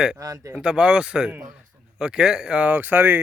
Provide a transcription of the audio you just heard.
అంతే. అంత బాగా వస్తుంది. ఓకే, ఒకసారి.